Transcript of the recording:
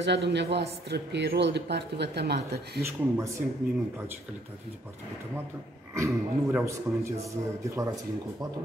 Dumneavoastră pe rol de parte vătămată. Nici cum nu mă simt, mie nu-mi place calitatea de parte vătămată. Nu vreau să comentez declarațiile inculpatului.